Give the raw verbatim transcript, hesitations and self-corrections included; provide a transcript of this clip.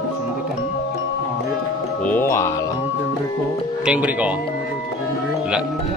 Suntikan air. Oh, alah. Keng mriko. Keng mriko. Lah.